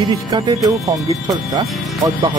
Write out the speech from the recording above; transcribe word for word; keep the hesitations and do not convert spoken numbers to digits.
ৰিক্সাতে তেওঁ সংগীত চৰ্চা অব্যাহত।